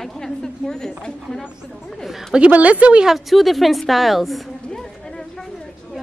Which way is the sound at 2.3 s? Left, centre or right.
Right.